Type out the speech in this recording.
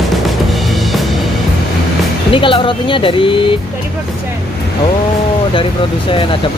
Ini kalau rotinya dari produsen. Oh, dari produsen. Ada.